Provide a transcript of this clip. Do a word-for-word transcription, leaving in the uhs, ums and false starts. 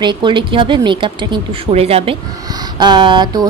Spray করলে কী হবে, মেকআপটা কিন্তু সরে যাবে। তো।